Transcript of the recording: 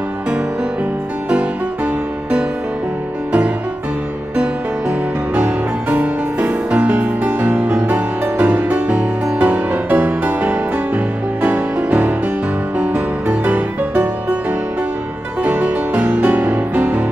(no speech)